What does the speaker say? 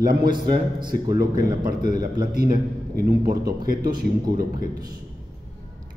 La muestra se coloca en la parte de la platina, en un portaobjetos y un cubreobjetos.